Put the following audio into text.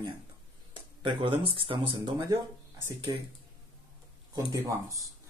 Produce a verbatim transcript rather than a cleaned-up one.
Recordemos que estamos en do mayor, así que continuamos.